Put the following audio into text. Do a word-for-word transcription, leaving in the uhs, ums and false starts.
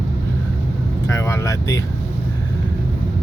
Kai walati.